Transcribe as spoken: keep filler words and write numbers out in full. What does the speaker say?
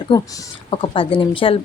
వరకు ఒక పది నిమిషాలు.